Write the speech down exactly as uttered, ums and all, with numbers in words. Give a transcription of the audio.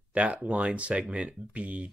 that line segment B.